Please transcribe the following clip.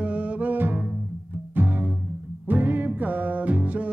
Other. We've got each other.